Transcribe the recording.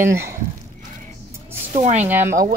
Storing them away.